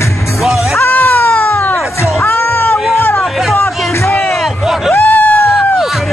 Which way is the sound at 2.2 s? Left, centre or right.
Left.